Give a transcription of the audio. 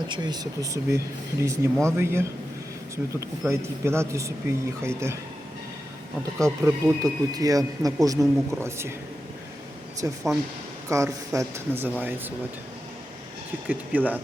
Чуєшся, тут собі різні мови є. Собі тут купляєте білет і собі їхайте. Отака приблуда тут є на кожному кроці. Це Фанкарфет називається. От. Ticket білет.